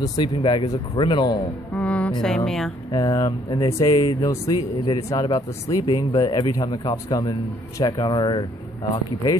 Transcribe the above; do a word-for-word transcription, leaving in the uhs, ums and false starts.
The sleeping bag is a criminal. you Mm, same, know? yeah. Um, and they say no sleep, that it's not about the sleeping, but every time the cops come and check on our uh, occupation,